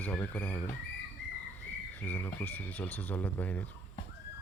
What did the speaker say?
জবাই করা হবে, সেজন্য প্রস্তুতি চলছে জল্লাদ বাহিনীর।